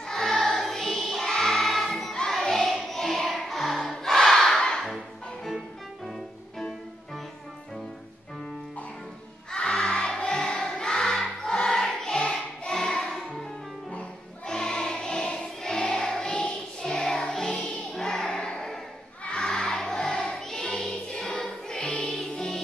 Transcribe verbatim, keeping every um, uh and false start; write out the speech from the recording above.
Cozy as a big bear hug. I will not forget them. When it's really chilly, I would be too freezy.